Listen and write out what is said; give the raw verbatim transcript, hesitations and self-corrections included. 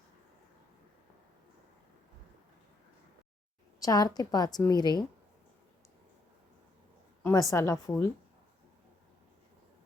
चार ते पाच मिरे, मसाला फूल.